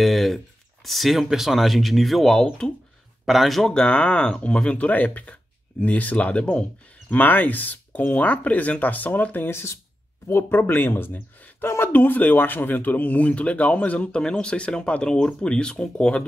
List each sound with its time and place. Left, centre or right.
0.0 s a sound: centre
0.8 s speech: centre
2.4 s speech: centre
3.3 s speech: centre
3.7 s speech: centre
7.2 s speech: left; by 16.3 s centre